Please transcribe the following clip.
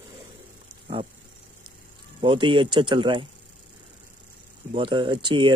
आप बहुत ही अच्छा चल रहा है, बहुत अच्छी।